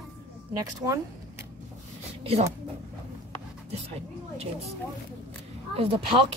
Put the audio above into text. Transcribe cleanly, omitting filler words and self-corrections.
Next one is on this side, James. Is the Palkia.